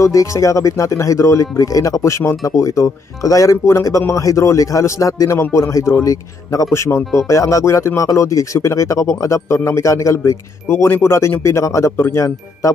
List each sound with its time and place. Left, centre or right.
0.0 s speech: left